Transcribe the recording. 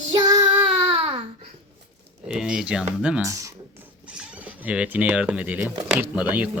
Ya. En heyecanlı değil mi? Evet, yine yardım edelim. Yırtmadan yırtmadan.